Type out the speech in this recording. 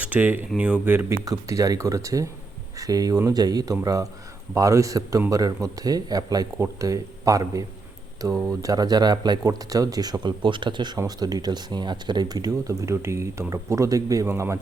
পোস্টে নিয়োগের বিজ্ঞপ্তি জারি করেছে। সেই অনুযায়ী তোমরা 12ই সেপ্টেম্বরের মধ্যে অ্যাপ্লাই করতে পারবে। তো যারা যারা অ্যাপ্লাই করতে চাও, যে সকল পোস্ট আছে সমস্ত ডিটেলস নিয়ে আজকের এই ভিডিও। তো ভিডিওটি তোমরা পুরো দেখবে এবং আমার